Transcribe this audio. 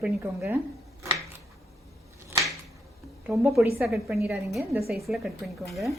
பண்ணிக்கோங்க. ரொம்ப பொடிசாக கட் பண்ணிடாதீங்க, இந்த சைஸில் கட் பண்ணிக்கோங்க.